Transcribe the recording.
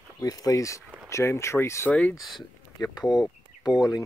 With these jam tree seeds, you pour boiling